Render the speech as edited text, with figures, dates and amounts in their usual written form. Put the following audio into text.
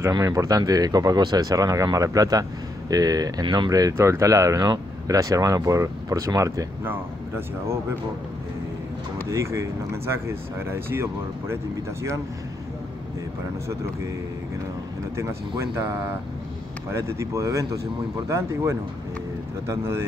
Es muy importante, Copa Cosa de Serrano acá en Mar del Plata, en nombre de todo el taladro, ¿no? Gracias, hermano, por sumarte. No, gracias a vos, Pepo. Como te dije en los mensajes, agradecido por esta invitación. Para nosotros que nos tengas en cuenta para este tipo de eventos es muy importante y bueno, tratando de